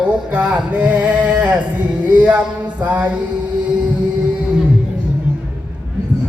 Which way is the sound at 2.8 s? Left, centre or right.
Centre.